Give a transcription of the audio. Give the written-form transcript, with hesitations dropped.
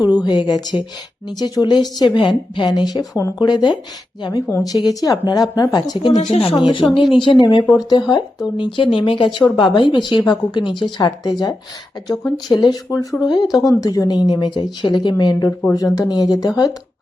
শুরু হয়ে গেছে। নিচে চলে এসছে ভ্যান। ভ্যান এসে ফোন করে দেয় যে আমি পৌঁছে গেছি, আপনারা আপনার বাচ্চাকে নিচে নামিয়ে সঙ্গে সঙ্গে নিচে নেমে পড়তে হয়। তো নিচে নেমে গেছে, ওর বাবাই বেশিরভাগ ওকে নিচে ছাড়তে যায়। আর যখন ছেলের স্কুল শুরু হয় তখন দুজনেই নেমে যায়, ছেলেকে মেন রোড পর্যন্ত নিয়ে যেতে হয় তো।